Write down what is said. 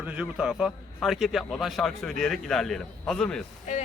Bu tarafa. Hareket yapmadan şarkı söyleyerek ilerleyelim. Hazır mıyız? Evet.